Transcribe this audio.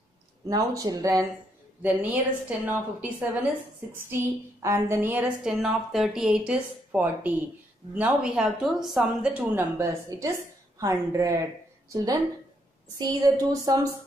Now children, the nearest 10 of 57 is 60 and the nearest 10 of 38 is 40. Now we have to sum the two numbers. It is 100. Children, see the two sums.